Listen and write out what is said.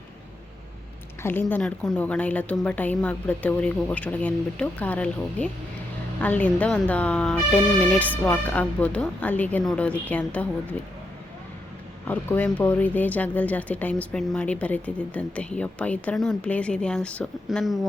ಅಲ್ಲಿಂದ ನಡ್ಕೊಂಡು ಹೋಗೋಣ, ಇಲ್ಲ ತುಂಬ ಟೈಮ್ ಆಗಿಬಿಡುತ್ತೆ ಊರಿಗೆ ಹೋಗೋಷ್ಟರೊಳಗೆ ಅಂದ್ಬಿಟ್ಟು ಕಾರಲ್ಲಿ ಹೋಗಿ ಅಲ್ಲಿಂದ ಒಂದು 10 ಮಿನಿಟ್ಸ್ ವಾಕ್ ಆಗ್ಬೋದು, ಅಲ್ಲಿಗೆ ನೋಡೋದಕ್ಕೆ ಅಂತ ಹೋದ್ವಿ. ಅವ್ರು ಕುವೆಂಪು ಅವರು ಇದೇ ಜಾಗದಲ್ಲಿ ಜಾಸ್ತಿ ಟೈಮ್ ಸ್ಪೆಂಡ್ ಮಾಡಿ ಬರೀತಿದ್ದಂತೆ. ಯಪ್ಪ, ಈ ಥರನೂ ಒಂದು ಪ್ಲೇಸ್ ಇದೆ ಅನಿಸ್ತು ನನ್ನ.